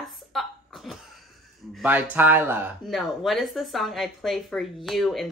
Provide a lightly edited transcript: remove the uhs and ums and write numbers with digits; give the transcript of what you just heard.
By Tyla. No. What is the song I play for you in